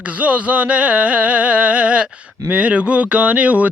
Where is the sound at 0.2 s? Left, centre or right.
Right.